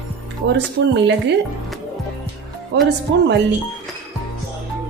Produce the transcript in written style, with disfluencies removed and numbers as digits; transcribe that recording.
1 spoon மிளகு, 1 spoon மல்லி.